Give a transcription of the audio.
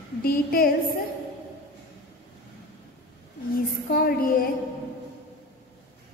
Details is called a.